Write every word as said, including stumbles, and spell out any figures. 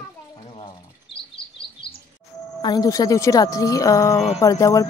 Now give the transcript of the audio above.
आणि दुसऱ्या दिवशी रात्री पडद्यावर.